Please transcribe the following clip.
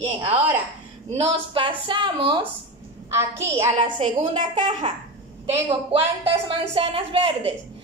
Bien, ahora nos pasamos aquí a la segunda caja. Tengo ¿cuántas manzanas verdes?